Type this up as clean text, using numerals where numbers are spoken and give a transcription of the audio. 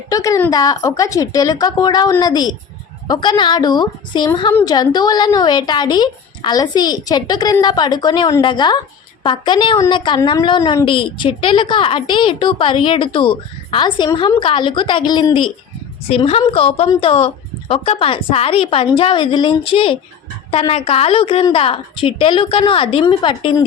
చెట్టు క్రింద ఒక చిట్టెలుక కూడా ఉన్నది. ఒకనాడు సింహం జంతువులను వేటాడి అలసి చెట్టు క్రింద పడుకొని ఉండగా పక్కనే ఉన్న కన్నంలో నుండి చిట్టెలుక అటు ఇటు పరిగెడుతూ ఆ సింహం కాలుకు తగిలింది. సింహం కోపంతో ఒక్కసారి పంజా విదిలించి తన కాలు క్రింద చిట్టెలుకను అదిమి పట్టింది.